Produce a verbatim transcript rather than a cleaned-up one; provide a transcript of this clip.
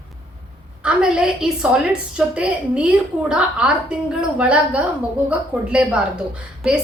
ಆಮೇಲೆ ಈ ಸಾಲಿಡ್ಸ್ ಜೊತೆ ನೀರು ಕೂಡ ಆರು ತಿಂಗಳ ಒಳಗ ಮಗುಗ ಕೊಡಲೇಬಾರ್ದು.